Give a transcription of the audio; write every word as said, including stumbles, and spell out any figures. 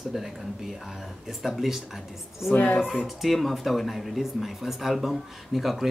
So that I can be an established artist. So Yes. nika create team after when I released my first album, nika create.